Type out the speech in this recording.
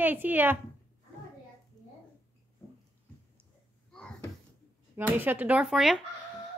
Okay, see ya. You want me to shut the door for you?